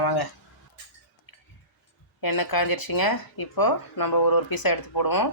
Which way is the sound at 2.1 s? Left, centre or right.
Left.